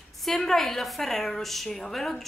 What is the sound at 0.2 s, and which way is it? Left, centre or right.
A woman's voice, centre.